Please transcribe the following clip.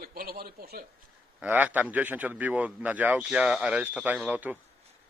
Malowany poszedł. Ach, tam 10 odbiło na działki, a reszta tam lotu.